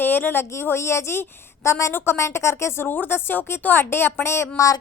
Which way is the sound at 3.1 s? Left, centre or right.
Left.